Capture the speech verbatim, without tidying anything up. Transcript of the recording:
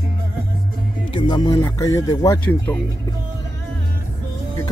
Aquí andamos en las calles de Washington.